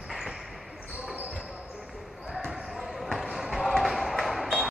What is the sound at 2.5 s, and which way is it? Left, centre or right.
Basketball bounce, centre.